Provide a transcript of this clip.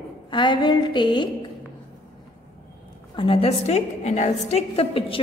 I will take another stick and I'll stick the picture.